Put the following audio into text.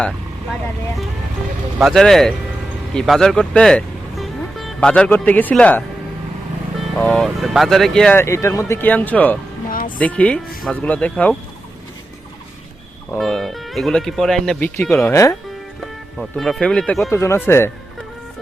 বাজারে। বাজারে কি বাজার করতে? বাজার করতে গেছিলা? ও, তো বাজারে গিয়া এটার মধ্যে কি আনছো? মাছ। দেখি মাছগুলো দেখাও। ও, এগুলা কি পরে আইনা বিক্রি করো? হ্যাঁ। ও, তোমরা ফ্যামিলিতে কতজন আছে?